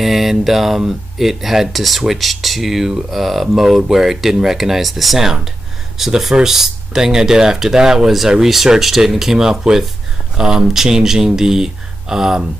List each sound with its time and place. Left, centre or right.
0.0 s speech: centre